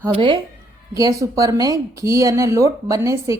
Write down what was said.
હવે ગેસ ઉપર મેં ઘી અને લોટ બંને.